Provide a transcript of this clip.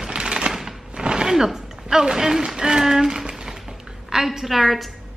En dat. Oh, en uiteraard.